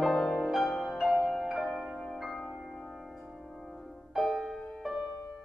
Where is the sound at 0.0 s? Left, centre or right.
Centre.